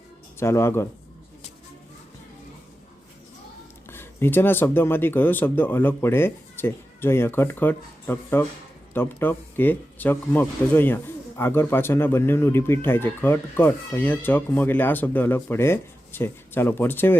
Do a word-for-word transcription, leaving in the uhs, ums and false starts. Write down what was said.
ચાલો આગળ. નીચેના શબ્દોમાંથી કયો શબ્દ અલગ પડે છે? જો અહીંયા ખટખટ, ટકટક, તપ તપ કે ચકમક. તો જો અહીંયા આગળ પાછળના બંનેનું રિપીટ થાય છે, ખટ કટ, તો અહીંયા ચકમક, એટલે આ શબ્દ અલગ પડે છે. ચાલો, પરસેવે.